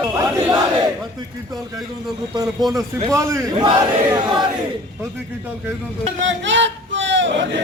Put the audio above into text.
ప్రతి క్వింటాల్కి 500 రూపాయల బోనస్ ఇవ్వాలి. ప్రతి క్వింటాల్కి 500.